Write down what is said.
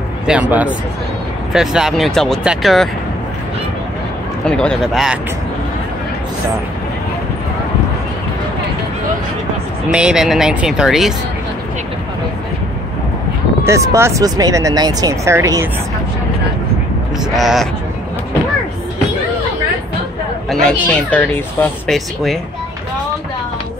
Damn bus. Fifth Avenue double decker. Let me go to the back. So, made in the 1930s. This bus was made in the 1930s. A 1930s bus, basically.